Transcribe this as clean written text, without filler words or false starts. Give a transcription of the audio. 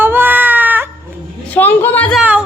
বাবা, শঙ্খ বাজাও।